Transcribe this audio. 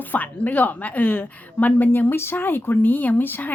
ฝันนึกออกไหมเออ มันยังไม่ใช่คนนี้ยังไม่ใช่